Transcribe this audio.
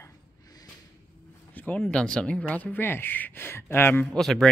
He's gone and done something rather rash. Also, brand